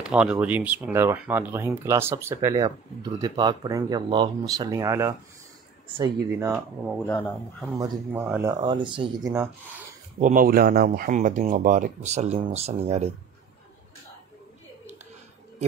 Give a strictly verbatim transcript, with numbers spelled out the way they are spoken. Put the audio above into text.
रजीम बिस्मिल्लाहिर्रहमानिर्रहीम। क्लास सबसे पहले आप दुरूद पाक पढ़ेंगे। अल्लाहुम्मा सल्ली अला सय्यिदिना व मौलाना मुहम्मद व अला आलि सय्यिदिना व मौलाना मुहम्मद व बारिक वसल्लिम वसल्लि अलैहि।